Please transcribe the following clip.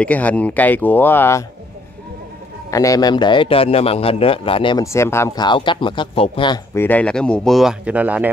Cái hình cây của anh em em để trên màn hình đó là anh em mình xem tham khảo cách mà khắc phục ha. Vì đây là cái mùa mưa cho nên là anh em.